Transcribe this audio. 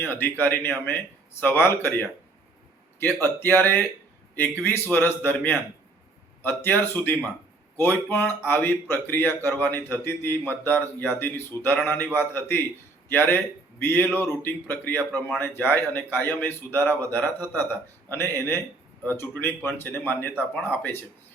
અધિકારીને અમે સવાલ કર્યા કે અત્યારે 21 વર્ષ દરમિયાન અત્યાર સુધીમાં કોઈ પણ આવી પ્રક્રિયા કરવાની થતી હતી, મતદાર યાદીની સુધારણાની વાત હતી, ત્યારે બીએલઓ રૂટિન પ્રક્રિયા પ્રમાણે જાય અને કાયમ એ સુધારા વધારા થતા હતા અને એને ચૂંટણી પંચ એને માન્યતા પણ આપે છે.